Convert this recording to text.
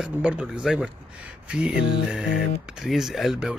برضو ال excimer في ال pityriasis alba.